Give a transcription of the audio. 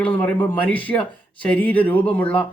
എന്ന് പറയുമ്പോൾ മനുഷ്യ ശരീര രൂപമുള്ള.